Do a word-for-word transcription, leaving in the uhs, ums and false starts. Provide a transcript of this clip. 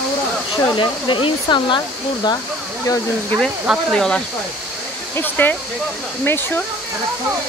Şöyle ve insanlar burada gördüğünüz gibi atlıyorlar. İşte meşhur.